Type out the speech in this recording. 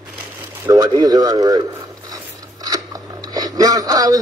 Don't want to use the wrong word. There's always